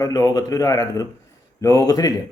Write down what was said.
ലോകത്തിലൊരു ആരാധകരും ലോകത്തിലില്ല.